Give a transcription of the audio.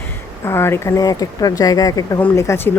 আর এখানে এক একটা জায়গায় এক এক রকম লেখা ছিল।